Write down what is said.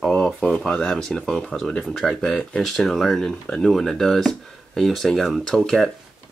All Foamposites. I haven't seen a Foamposite with a different trackpad. Interested in learning a new one that does. And you know what I'm saying, got on the toe cap.